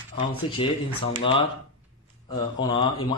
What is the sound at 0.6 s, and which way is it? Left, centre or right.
Speech, centre.